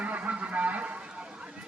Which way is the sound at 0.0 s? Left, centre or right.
Right.